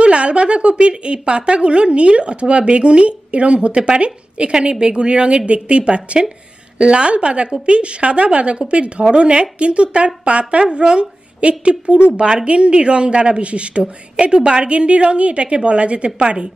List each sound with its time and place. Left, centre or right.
0.0 s speech: right